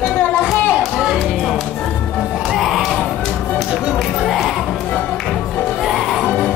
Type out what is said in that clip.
จระเข้